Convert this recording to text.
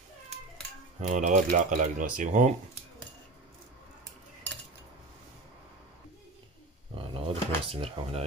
Voilà، غير بالعقل هكذا نواسيوهم. Voilà، دوك نواسي نرحو هنايا.